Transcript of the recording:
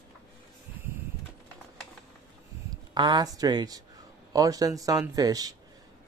Ostrich, ocean sunfish.